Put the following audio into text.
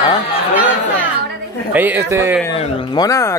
¿Ah? Ey, Mona.